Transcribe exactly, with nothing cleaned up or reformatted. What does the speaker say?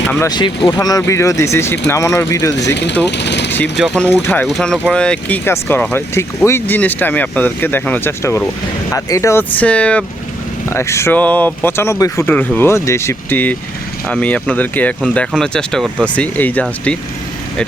আমরা শিপ উঠানোর ভিডিও দিছি, শিপ নামানোর ভিডিও দিছি, কিন্তু শিপ যখন উঠায়, উঠানোর পরে কি কাজ করা হয় ঠিক ওই জিনিসটা আমি আপনাদেরকে দেখানোর চেষ্টা করব। আর এটা হচ্ছে একশো পঁচানব্বই ফুটের হইব যে শিপটি আমি আপনাদেরকে এখন দেখানোর চেষ্টা করতেছি, এই জাহাজটি।